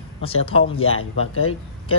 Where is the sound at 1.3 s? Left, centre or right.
Left.